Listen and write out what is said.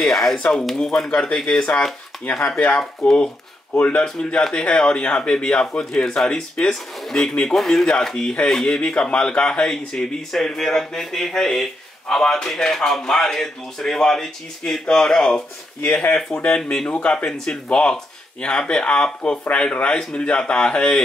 ऐसा ओपन करते के साथ यहाँ पे आपको होल्डर्स मिल जाते हैं और यहाँ पे भी आपको ढेर सारी स्पेस देखने को मिल जाती है। ये भी कमाल का है, इसे भी साइड में रख देते हैं। अब आते हैं हमारे दूसरे वाले चीज की तरफ। ये है food and menu का पेंसिल बॉक्स। यहाँ पे आपको फ्राइड राइस मिल जाता है।